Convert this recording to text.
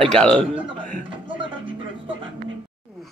Ay, cabrón.